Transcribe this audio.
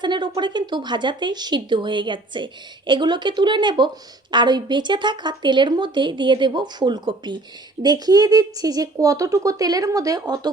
উপরে কিন্তু ভাজাতেই সিদ্ধ হয়ে গেছে। এগুলোকে তুলে নেব আর ওই বেঁচে থাকা তেলের মধ্যেই দিয়ে দেব ফুলকপি। দেখিয়ে দিচ্ছি যে কতটুকু তেলের মধ্যে অত।